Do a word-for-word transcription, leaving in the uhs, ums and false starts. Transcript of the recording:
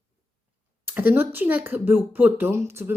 A ten odcinek był po to, co by